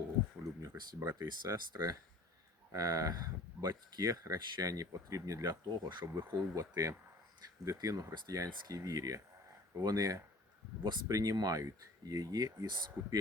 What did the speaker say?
Улюблені Христі брати і сестри, батьки хрещені потрібні для того, щоб виховувати дитину в християнській вірі. Вони восприймають її із.